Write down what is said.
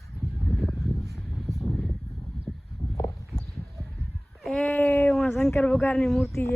એ હું શંકર ભગવાનની મૂર્તિ છે.